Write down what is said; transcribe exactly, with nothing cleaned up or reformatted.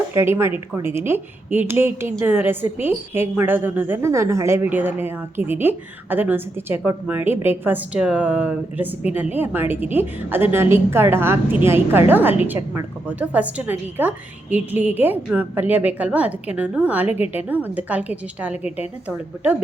Ready ಮಾಡಿ ಇಟ್ಕೊಂಡಿದ್ದೀನಿ. ಇಡ್ಲಿ ಹಿಟ್ಟಿನ ರೆಸಿಪಿ ಹೇಗೆ ಮಾಡೋದು ಅನ್ನೋದನ್ನು ನಾನು ಹಳೆ ವಿಡಿಯೋದಲ್ಲಿ ಹಾಕಿದ್ದೀನಿ, ಅದನ್ನು ಒಂದ್ಸತಿ ಚೆಕ್ಔಟ್ ಮಾಡಿ. ಬ್ರೇಕ್ಫಾಸ್ಟ್ ರೆಸಿಪಿನಲ್ಲಿ ಮಾಡಿದ್ದೀನಿ, ಅದನ್ನು ಲಿಂಕ್ ಕಾರ್ಡ್ ಹಾಕ್ತೀನಿ, I card, ಅಲ್ಲಿ ಚೆಕ್ ಮಾಡ್ಕೋಬೋದು. ಫಸ್ಟ್ ನಾನೀಗ ಇಡ್ಲಿಗೆ ಪಲ್ಯ ಬೇಕಲ್ವ, ಅದಕ್ಕೆ ನಾನು ಆಲೂಗೆಡ್ಡೆನ ಒಂದು ಕಾಲು ಕೆ ಜಿಯಷ್ಟು ಆಲೂಗೆಡ್ಡೆನ ತೊಳೆದ್ಬಿಟ್ಟು.